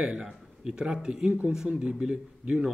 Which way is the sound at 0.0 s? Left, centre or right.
Centre.